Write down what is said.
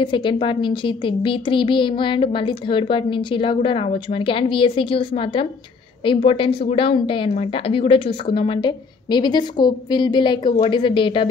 Second part నుంచి, 3B ఏమో and మళ్ళీ థర్డ్ పార్ట్ నుంచి ఇలా కూడా రావచ్చు మనకి. అండ్ VSAQs మాత్రం ఇంపార్టెన్స్ కూడా ఉంటాయి అన్నమాట, అవి కూడా చూసుకుందాం. అంటే maybe the scope will be like what is the data.